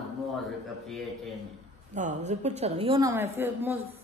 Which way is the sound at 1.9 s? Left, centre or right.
Right.